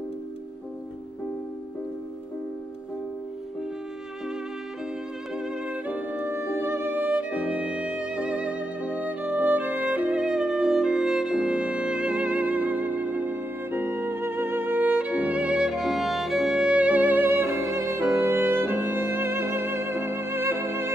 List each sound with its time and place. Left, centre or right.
5.3 s music: centre
5.9 s music: right
10.2 s music: centre
16.6 s music: centre; by 17.6 s right
17.6 s music: right
18.0 s music: right